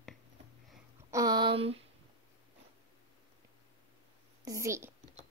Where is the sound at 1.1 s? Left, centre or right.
Centre.